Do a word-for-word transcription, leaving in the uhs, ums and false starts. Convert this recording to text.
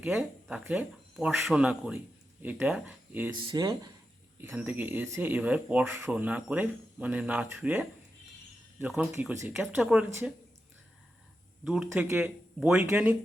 তাকে স্পর্শ না করি, এটা এসে এখান থেকে এসে এভাবে স্পর্শ না করে, মানে না ছুঁয়ে যখন কী করছে, ক্যাপচার করে নিচ্ছে দূর থেকে। বৈজ্ঞানিক।